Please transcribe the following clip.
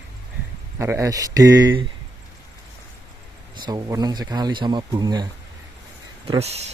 Arek SD seneng sekali sama bunga. Terus.